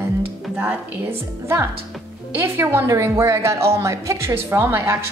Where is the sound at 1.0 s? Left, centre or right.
Right.